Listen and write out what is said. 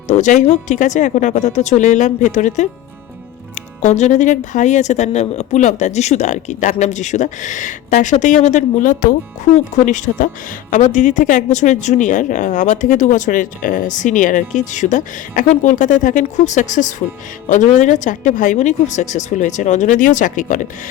তো যাই হোক, ঠিক আছে, এখন আপাতত চলে এলাম ভেতরেতে। অঞ্জনাদির এক ভাই আছে, তার নাম পুলকদা, যিশুদা আর কি, ডাকনাম যিশুদা। তার সাথেই আমাদের মূলত খুব ঘনিষ্ঠতা। আমার দিদি থেকে 1 বছরের জুনিয়র, আমার থেকে 2 বছরের সিনিয়র আর কি যিশুদা। এখন কলকাতায় থাকেন, খুব সাকসেসফুল। অঞ্জনাদিরা 4টে ভাই বোনই খুব সাকসেসফুল হয়েছেন, অঞ্জনাদিও চাকরি করেন।